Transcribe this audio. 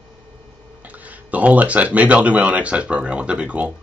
The whole exercise, maybe I'll do my own exercise program. Wouldn't that be cool?